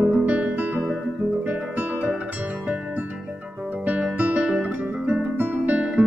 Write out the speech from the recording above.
(no speech)